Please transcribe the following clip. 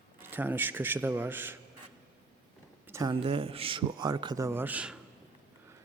Bir tane şu köşede var. Bir tane de şu arkada var.